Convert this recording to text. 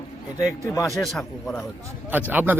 এটা একটি বাঁশের সাঁকো করা হচ্ছে। আচ্ছা, আপনাদের।